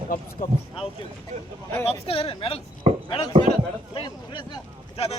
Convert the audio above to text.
Cups కదా, medals medals medals.